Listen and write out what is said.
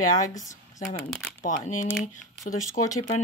Bags, because I haven't bought any. So there's ScorTape